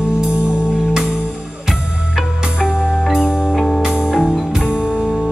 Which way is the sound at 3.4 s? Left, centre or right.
Centre.